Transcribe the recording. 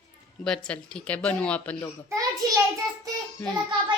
बरं चल, ठीक आहे, बनवू आपण दोघं. त्याला चिलायचं असते, त्याला.